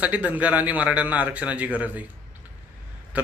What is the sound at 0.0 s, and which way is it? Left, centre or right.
A man's voice, centre.